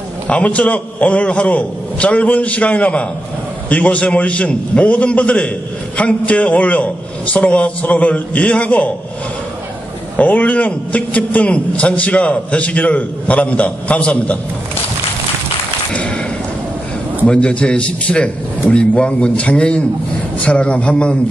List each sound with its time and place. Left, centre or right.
0.3 s a man's voice: left
10.1 s a man's voice: left
17.3 s a man's voice: left